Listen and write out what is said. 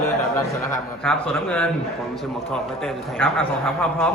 เริ่มแบบรันสารคามครับ ครับส่วนน้ำเงิน ผมเชมหมวกทองไฟเตอร์ไทย ครับสอบถามความพร้อม